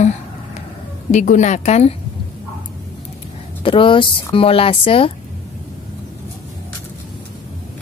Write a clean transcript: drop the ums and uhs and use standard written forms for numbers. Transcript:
digunakan. Terus molase.